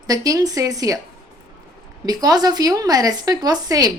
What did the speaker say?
The king says here, because of you, my respect was saved.